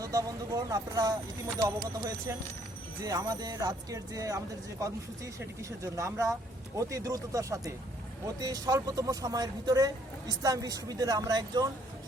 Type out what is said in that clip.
শ্রোতা বন্ধুগণ, আপনারা ইতিমধ্যে অবগত হয়েছেন যে আমাদের আজকের যে কর্মসূচি সেটি কিসের জন্য। আমরা অতি দ্রুততার সাথে অতি স্বল্পতম সময়ের ভিতরে ইসলাম বিশ্ববিদ্যালয়ে আমরা একজন